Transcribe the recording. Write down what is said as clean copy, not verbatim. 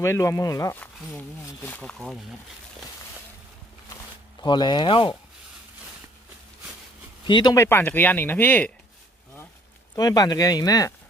ไว้รวมกันหมดแล้ว นี่ไงนี่ไงมันเป็นกอๆอย่างเงี้ย พอแล้ว พี่ต้องไปปั่นจักรยานอีกนะพี่ ต้องไปปั่นจักรยานอีกแน่